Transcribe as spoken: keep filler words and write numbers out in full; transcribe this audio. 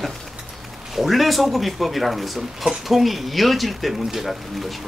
원래 소급 입법이라는 것은 법통이 이어질 때 문제가 되는 것이고.